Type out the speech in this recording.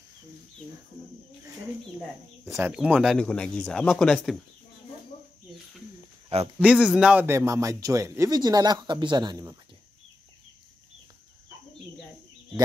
Karibu ndani. Asante. Humo ndani kuna giza ama kuna stima? Okay. This is now the Mama Joel. Hivi jina lako kabisa nani, Mama Joel? Ni gani?